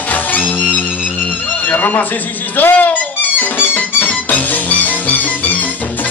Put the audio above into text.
Y Roma, sí, sí, sí, no.